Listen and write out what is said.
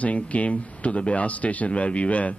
Singh came to the Beas station where we were.